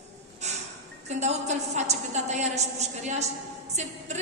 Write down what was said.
Când aud că îl face pe tata iarăși pușcăriaș, se